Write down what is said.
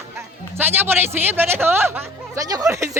ฉันยังบ่ได้ซีมเลยเด้อเธอ ฉันยังบ่ได้ซ